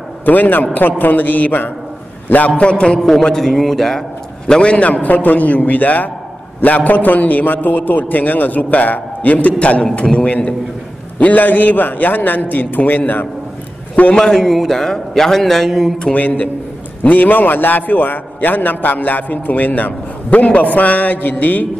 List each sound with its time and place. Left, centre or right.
0.2 s a man's voice: left
2.5 s a man's voice: left
3.0 s speech: centre
4.5 s a man's voice: left
14.1 s speech: centre
16.0 s a man's voice: left